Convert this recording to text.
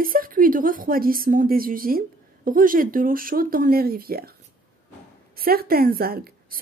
Les circuits de refroidissement des usines rejettent de l'eau chaude dans les rivières. Certaines algues.